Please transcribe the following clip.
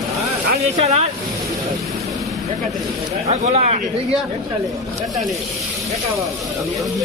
હાલ વિશાલ, હાલ. હાલ બોલા. થઈ ગયા. 41, 43, 51.